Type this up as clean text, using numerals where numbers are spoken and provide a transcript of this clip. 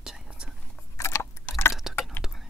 ちゃいやつはね、振った時の音がね。